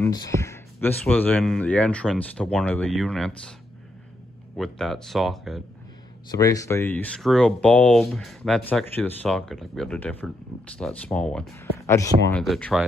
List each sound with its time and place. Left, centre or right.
0.0 s speech: centre
4.6 s speech: centre
6.3 s speech: centre